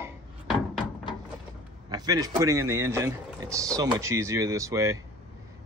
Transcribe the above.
I finished putting in the engine. It's so much easier this way.